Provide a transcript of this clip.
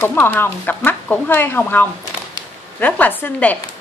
Cũng màu hồng, cặp mắt cũng hơi hồng hồng, rất là xinh đẹp.